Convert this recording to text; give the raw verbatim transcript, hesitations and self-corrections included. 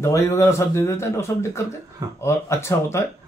दवाई वगैरह सब दे देते हैं डॉक्टर साहब लिख करके। हाँ। और अच्छा होता है।